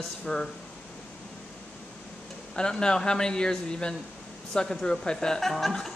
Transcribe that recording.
For I don't know how many years have you been sucking through a pipette, Mom?